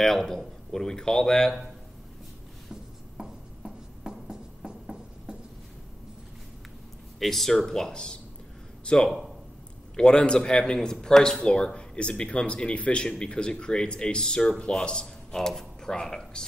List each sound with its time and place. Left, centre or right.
0.0 s speech: centre
2.7 s writing: centre
7.2 s a man's voice: centre